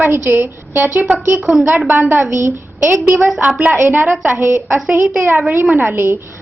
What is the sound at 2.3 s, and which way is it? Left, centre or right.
Speech, right.